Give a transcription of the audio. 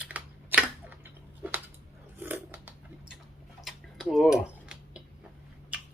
โอ้